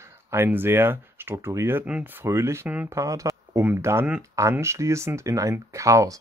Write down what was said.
Einen sehr strukturierten, fröhlichen Part, um dann anschließend in ein Chaos.